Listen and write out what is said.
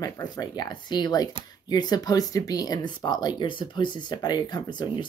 My birthright, yeah. See, like, you're supposed to be in the spotlight. You're supposed to step out of your comfort zone. You're